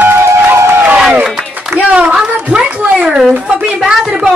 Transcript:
Yo, I'm a bricklayer. Fuck being bad to the bone.